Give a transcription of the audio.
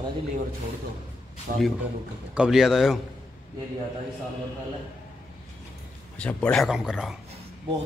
जी liver छोड़ दो। 7 liver. कब लिया था यो? ये लिया था जी साल भर पहले। अच्छा, बढ़िया काम कर रहा। बहुत।